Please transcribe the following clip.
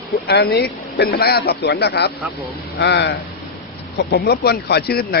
อันนี้เป็นพนักงานสอบสวนนะครับ ครับผม ผมรบกวนขอชื่อหน่อย